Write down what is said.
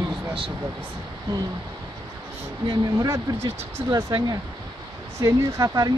Ашырдыгъыз. Неме, Мурат, бир джырчыкъ джырласанг а. Сени хапарынгы